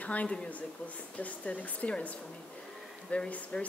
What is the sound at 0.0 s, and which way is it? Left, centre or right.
Speech, left.